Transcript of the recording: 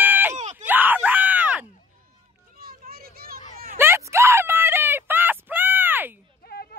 You're run! Let's go, Marty! Fast play!